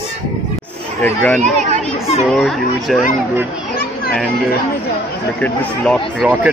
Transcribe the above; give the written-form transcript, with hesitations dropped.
A gun so huge and good, and look at this rocket.